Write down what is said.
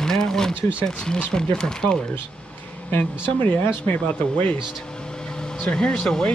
In that one, two sets in this one, different colors. And somebody asked me about the waste. So here's the waste.